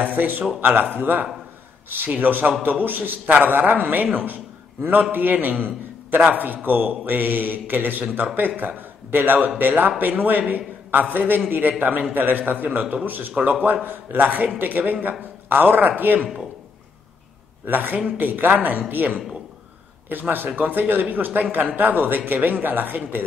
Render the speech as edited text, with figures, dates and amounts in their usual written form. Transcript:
Acceso a la ciudad. Si los autobuses tardarán menos, no tienen tráfico que les entorpezca. De la AP9 acceden directamente a la estación de autobuses, con lo cual la gente que venga ahorra tiempo. La gente gana en tiempo. Es más, el Concello de Vigo está encantado de que venga la gente.